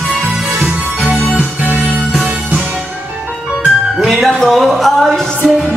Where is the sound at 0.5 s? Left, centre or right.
Right.